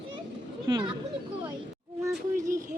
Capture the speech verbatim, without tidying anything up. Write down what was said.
হুম।